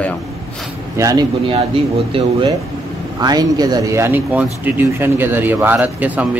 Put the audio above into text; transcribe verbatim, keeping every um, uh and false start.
हूँ, यानी बुनियादी होते हुए आइन के ज़रिए, यानी कॉन्स्टिट्यूशन के ज़रिए, भारत के संविधान।